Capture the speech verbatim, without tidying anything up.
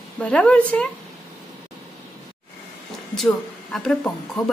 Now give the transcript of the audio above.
બરાબર છે? જો આપણે પંખો.